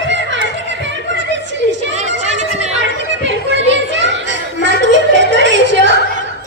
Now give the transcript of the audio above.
বাড়ি থেকে বের করে দিচ্ছিলি, সে তোর শাশুড়িকে বাড়ি থেকে বের করে দিয়েছে। মা, তুমি ভেতরে এসো।